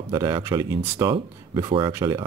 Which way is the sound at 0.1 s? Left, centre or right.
Centre.